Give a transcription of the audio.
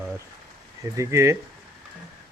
আর এদিকে।